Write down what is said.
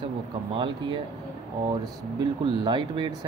है वो कमाल की है और बिल्कुल लाइट वेट।